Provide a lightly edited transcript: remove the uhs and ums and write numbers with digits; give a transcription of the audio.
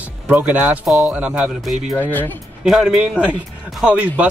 Broken asphalt, and I'm having a baby right here. You know what I mean? Like, all these bus.